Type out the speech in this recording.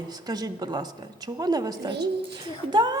Скажіть, будь ласка, чого не вистачає? Да.